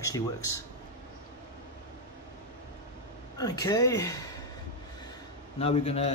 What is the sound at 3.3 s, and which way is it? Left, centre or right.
Speech, centre.